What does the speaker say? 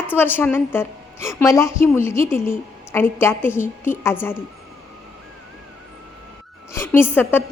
5 वर्षानंतर मला ही मुलगी दिली आणि त्यातही ती आजारी. मी सतत.